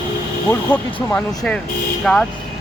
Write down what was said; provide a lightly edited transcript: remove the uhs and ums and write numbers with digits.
মূর্খ কিছু মানুষের কাজ।